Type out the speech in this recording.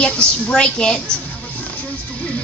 You have to break it.